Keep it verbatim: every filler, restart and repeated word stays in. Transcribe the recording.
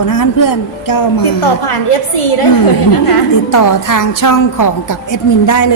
นะคะเพื่อนก็มา ติดต่อผ่าน เอฟ ซี ได้เลยนะคะ ติดต่อทางช่องของกับแอดมินได้เลย.